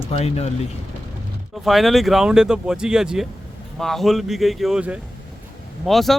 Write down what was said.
Finally ગ્રાઉન્ડે તો પહોંચી ગયા છીએ. માહોલ બી કંઈક એવો છે, મોસમ.